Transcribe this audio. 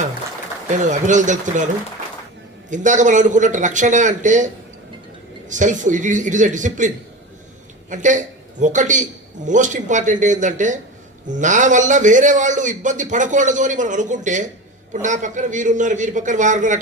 నేను అభినందనలు తెలుపుతున్నాను. ఇందాక మనం అనుకున్నట్టు రక్షణ అంటే self, it is a discipline. అంటే ఒకటి మోస్ట్ ఇంపార్టెంట్ ఏంటంటే, నా వల్ల వేరే వాళ్ళు ఇబ్బంది పడకూడదు అని మనం అనుకుంటే, ఇప్పుడు నా పక్కన వీరున్నారు, వీరి పక్కన వారు ఉన్నారు.